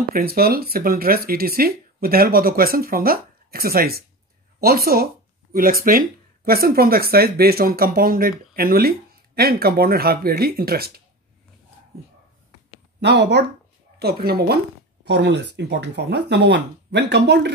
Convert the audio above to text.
Principal, simple interest, etc. with the help of the questions from the exercise. Also, we'll explain question from the exercise based on compounded annually and compounded half yearly interest. Now about topic number 1, formulas, important formulas. Number 1, when compounded